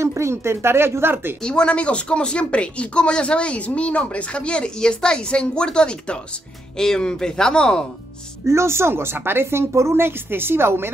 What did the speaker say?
Siempre intentaré ayudarte. Y bueno amigos, como siempre y como ya sabéis, mi nombre es Javier y estáis en Huertoadictos. ¡Empezamos! Los hongos aparecen por una excesiva humedad.